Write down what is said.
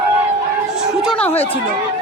সূচনা হয়েছিল।